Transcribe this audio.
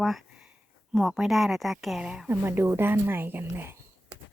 ว่า หมวกไม่ได้ละจ้าแก่แล้วเรามาดูด้านในกันเลย